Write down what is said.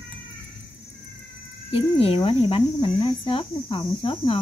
Trứng nhiều thì bánh của mình nó xốp, nó phồng xốp ngon.